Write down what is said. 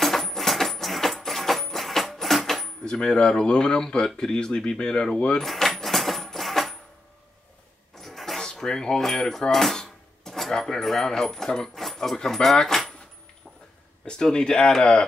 These are made out of aluminum, but could easily be made out of wood. Spring holding it across, wrapping it around to help it come back. I still need to add a